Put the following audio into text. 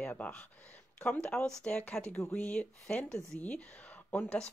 Feuerbach. Kommt aus der Kategorie Fantasy und das